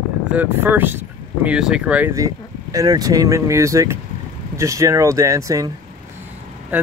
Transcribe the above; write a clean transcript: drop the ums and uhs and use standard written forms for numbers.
The first music, right, the entertainment music, just general dancing. And